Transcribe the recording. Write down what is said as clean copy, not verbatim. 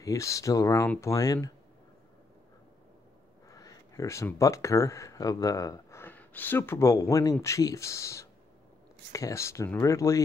He's still around playing. Harrison Butker of the Super Bowl winning Chiefs. Caston Ridley.